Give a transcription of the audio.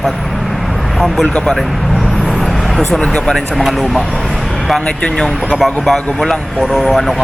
Humble ka pa rin. Susunod ka pa rin sa mga luma. Pangit yun yung pagkabago-bago mo lang, puro ano ka.